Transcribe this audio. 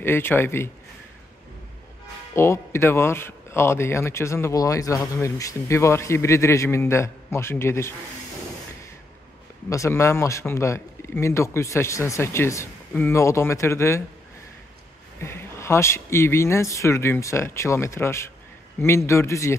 HIV. O, bir də var adi. Yəni keçən də bunların izahatını vermişdim. Bir var hibrid rejimində maşın gedir. Məsələn, mənim maşınımda 1988 ümumi odometrdir. HEV ilə sürdüyümsə kilometraj 1470.